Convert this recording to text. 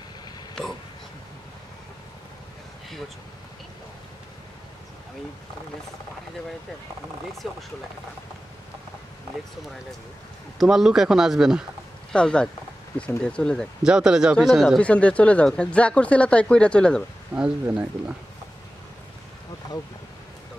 কি করছো? আমি তুমি মেসেজ পাঠাইতে পাঠাইতে আমি দেখছি অবশ্য লেখাটা, তুমি লিখছো আমার I love you. তোমার লোক এখন আসবে না। তাও যাক, পিছন দিয়ে চলে যাক। যাও তাহলে, যাও পিছনে যাও, পিছন দিয়ে চলে যাও, যা করছিলে তাই কইরা চলে যাবে। আসবে না এগুলো।